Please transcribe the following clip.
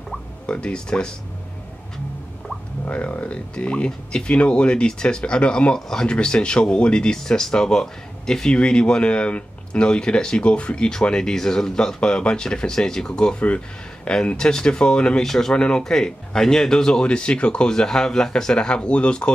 Got these tests. IRLED. If you know all of these tests, I'm not 100% sure what all of these tests are, but if you really want to know, you could actually go through each one of these. There's a bunch of different settings you could go through and test your phone and make sure it's running okay. And yeah, those are all the secret codes I have. Like I said, I have all those codes.